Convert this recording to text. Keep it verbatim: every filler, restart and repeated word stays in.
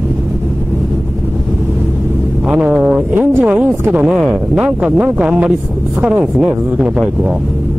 あのー、エンジンはいいんですけどね、なんか、なんかあんまり好かれんですね、スズキのバイクは。